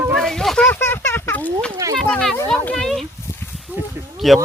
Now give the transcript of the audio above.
เกียบ